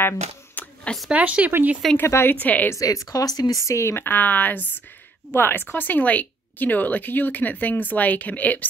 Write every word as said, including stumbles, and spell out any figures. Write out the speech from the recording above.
Um, especially when you think about it, it's, it's costing the same as, well, it's costing like, you know, like, are you looking at things like um, Ipsy?